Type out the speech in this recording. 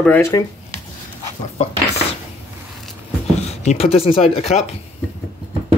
Strawberry ice cream. Oh, fuck this. You put this inside a cup.